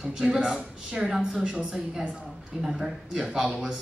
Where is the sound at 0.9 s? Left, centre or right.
Centre.